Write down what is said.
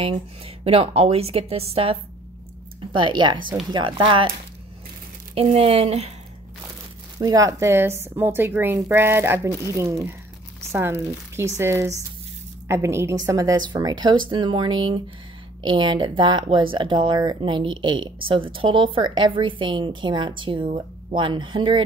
We don't always get this stuff, but yeah, so he got that. And then we got this multigrain bread. I've been eating some pieces. I've been eating some of this for my toast in the morning, and that was $1.98. So the total for everything came out to $100.